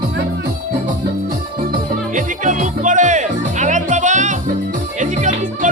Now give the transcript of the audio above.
এদিকে মুখ করে আরান বাবা, এদিকে মুখ করে।